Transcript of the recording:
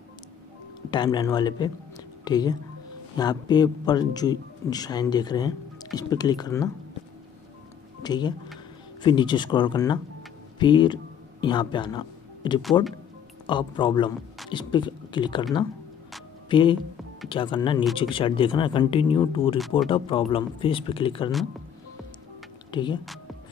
Timeline वाले पे, ठीक है। यहाँ पे पर जो साइन देख रहे हैं इस पर क्लिक करना, ठीक है। फिर नीचे स्क्रॉल करना, फिर यहाँ पे आना, report a problem, इस पर क्लिक करना। फिर क्या करना, नीचे की साइड देखना, continue to report a problem, फिर इस पर क्लिक करना, ठीक है।